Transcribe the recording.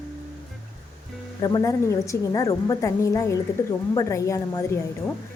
ரொம்ப நேரம் நீங்கள் வச்சிங்கன்னா ரொம்ப தண்ணியெலாம் இழுத்துட்டு ரொம்ப ட்ரையான மாதிரி ஆகிடும்.